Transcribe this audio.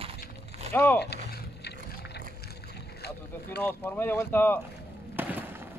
¡Yo! A sus destinos por media vuelta.